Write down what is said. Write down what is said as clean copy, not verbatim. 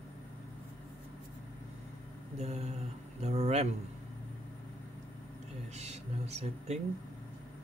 The RAM is now setting.